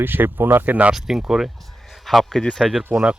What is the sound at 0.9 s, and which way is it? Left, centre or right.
Speech, centre.